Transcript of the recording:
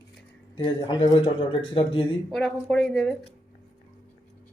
ঠিক আছে, হালকা করে চকলেট সিরাপ দিয়ে দিই। ওরকম করেই দেবে।